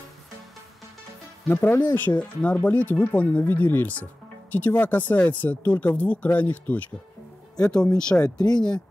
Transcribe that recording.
Направляющая на арбалете выполнена в виде рельсов. Тетива касается только в двух крайних точках. Это уменьшает трение.